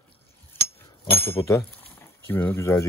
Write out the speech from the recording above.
Ahtapota kimyonu güzelce.